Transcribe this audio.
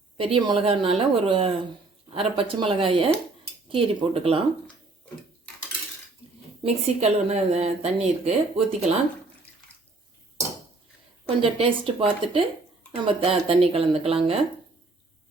பெரிய மிளகானால ஒரு அரை பச்சை மிளகாயை கீறி போட்டுக்கலாம். மிக்சி கழுவுன தண்ணி இருக்குது, ஊற்றிக்கலாம். கொஞ்சம் டேஸ்ட்டு பார்த்துட்டு நம்ம தண்ணி கலந்துக்கலாங்க.